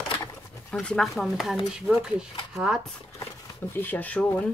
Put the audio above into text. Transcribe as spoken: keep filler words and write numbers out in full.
Und sie macht momentan nicht wirklich Harz. Und ich ja schon.